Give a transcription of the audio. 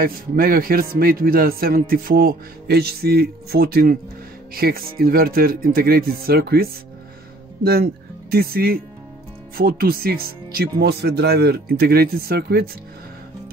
MHz made with a 74HC14 hex inverter integrated circuits. Then TC426 chip MOSFET driver integrated circuit.